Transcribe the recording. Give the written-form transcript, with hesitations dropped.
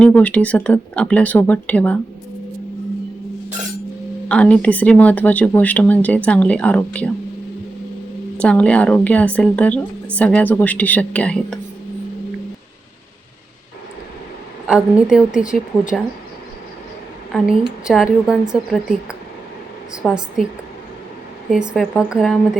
गोष्टी सतत आपल्यासोबत ठेवा. आणि तिसरी महत्त्वाची गोष्ट म्हणजे चांगले आरोग्य. चांगले आरोग्य असेल तर सगळ्याच गोष्टी शक्य आहेत. अग्निदेवतेची पूजा आणि चार युगांचं प्रतीक स्वास्तिक हे स्वयंपाकघरामध्ये.